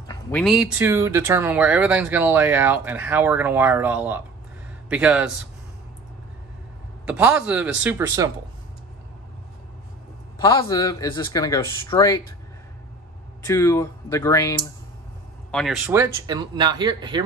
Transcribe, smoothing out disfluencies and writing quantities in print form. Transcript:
We need to determine where everything's going to lay out and how we're going to wire it all up, because the positive is super simple. Positive is just going to go straight to the green on your switch. And now hear